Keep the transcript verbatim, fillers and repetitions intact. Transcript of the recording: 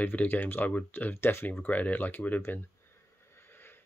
Video games, I would have definitely regretted it. Like, it would have been